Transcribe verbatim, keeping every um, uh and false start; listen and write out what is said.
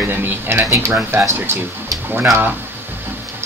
Than me, and I think run faster too. Or not.